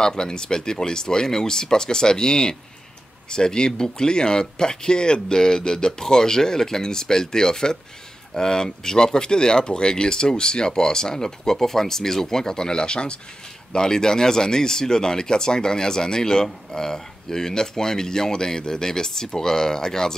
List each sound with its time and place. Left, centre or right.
0.0 s speech: centre